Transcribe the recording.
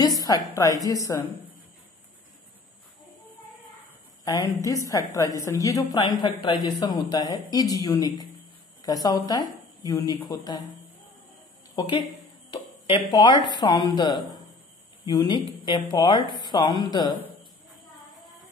This factorization and this factorization, ये जो prime factorisation होता है is unique. कैसा होता है? यूनिक होता है। ओके, तो apart from the unique, apart from the